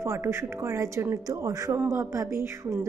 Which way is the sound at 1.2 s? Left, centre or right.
Right.